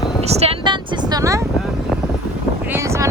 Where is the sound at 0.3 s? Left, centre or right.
Centre.